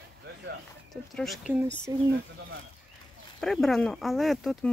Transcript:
Тут трошки не сильно прибрано, але тут.